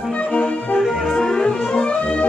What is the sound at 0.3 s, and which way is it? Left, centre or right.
Music, left.